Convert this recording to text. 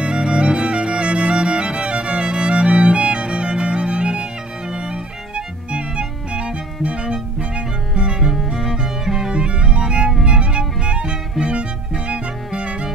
(no speech)